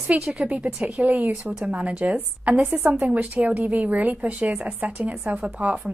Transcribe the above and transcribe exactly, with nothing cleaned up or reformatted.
This feature could be particularly useful to managers, and this is something which T L D V really pushes as setting itself apart from